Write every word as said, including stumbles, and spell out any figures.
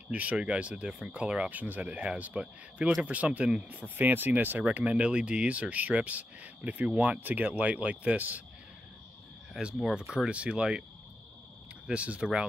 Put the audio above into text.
And just show you guys the different color options that it has. But if you're looking for something for fanciness, I recommend L E Ds or strips. But if you want to get light like this as more of a courtesy light, this is the route.